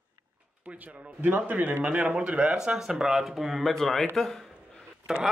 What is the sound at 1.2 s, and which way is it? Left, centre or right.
Speech, right.